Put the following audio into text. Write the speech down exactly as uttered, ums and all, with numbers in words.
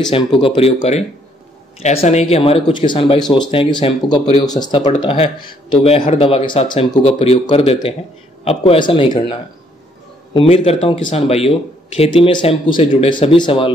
Shampoo का प्रयोग करें। ऐसा नहीं कि हमारे कुछ किसान भाई सोचते हैं कि शैम्पू का प्रयोग सस्ता पड़ता है तो वह हर दवा के साथ शैम्पू का प्रयोग कर देते हैं। आपको ऐसा नहीं करना है। उम्मीद करता हूँ किसान भाइयों, खेती में शैम्पू से जुड़े सभी सवाल।